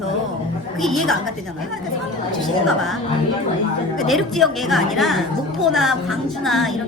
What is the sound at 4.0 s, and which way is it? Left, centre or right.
A woman's voice, centre.